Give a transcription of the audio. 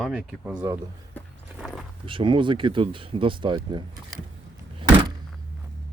Динаміки позаду. Так що музики тут достатньо.